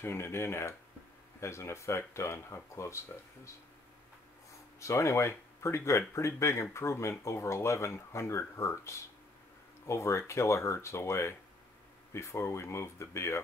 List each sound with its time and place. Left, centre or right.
0.0 s speech: left
4.7 s speech: left